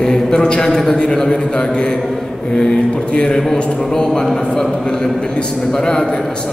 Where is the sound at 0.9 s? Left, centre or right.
Centre.